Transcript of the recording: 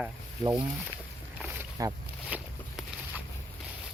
ล้ม ครับ